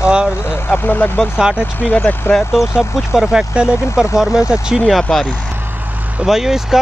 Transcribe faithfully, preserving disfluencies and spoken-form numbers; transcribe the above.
और अपना लगभग साठ एच पी का ट्रैक्टर है, तो सब कुछ परफेक्ट है, लेकिन परफॉर्मेंस अच्छी नहीं आ पा रही। तो भाइयों इसका।